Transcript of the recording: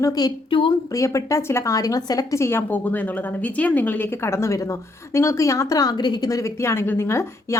നിങ്ങൾക്ക് ഏറ്റവും പ്രിയപ്പെട്ട ചില കാര്യങ്ങൾ സെലക്ട് ചെയ്യാൻ പോകുന്നു എന്നുള്ളതാണ്. വിജയം നിങ്ങളിലേക്ക് കടന്നു വരുന്നു. നിങ്ങൾക്ക് യാത്ര ആഗ്രഹിക്കുന്ന ഒരു വ്യക്തിയാണെങ്കിൽ നിങ്ങൾ